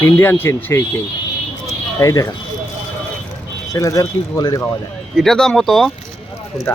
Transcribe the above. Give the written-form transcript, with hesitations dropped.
Indian chain, সেই chain. এই দেখেন, ছেলেদের কি কোয়ালিটি পাওয়া যায়। এটার দাম কত? কোনটা?